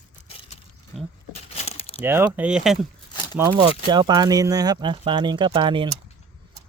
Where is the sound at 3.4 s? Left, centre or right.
Centre.